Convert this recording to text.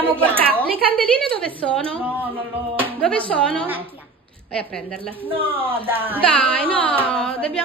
Portare le candeline dove sono? No, non lo... Dove sono? Vai a prenderle. No, dai. Dai, no, dobbiamo.